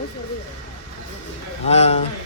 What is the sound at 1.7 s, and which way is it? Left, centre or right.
Speech, centre.